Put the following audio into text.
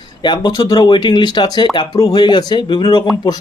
এক বছর ধরে ওয়েটিং লিস্ট আছে, অ্যাপ্রুভ হয়ে গেছে, বিভিন্ন রকম।